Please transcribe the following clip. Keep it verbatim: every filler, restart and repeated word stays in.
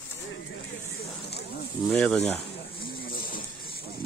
Медоня.